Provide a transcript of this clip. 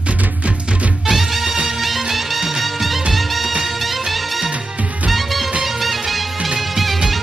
(no speech)